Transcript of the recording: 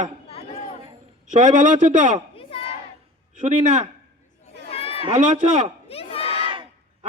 সবাই ভালো আছো তো? শুনি না, ভালো আছো?